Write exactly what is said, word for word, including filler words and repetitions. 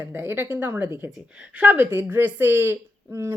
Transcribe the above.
দেয়, এটা কিন্তু আমরা দেখেছি সবেতে, ড্রেসে।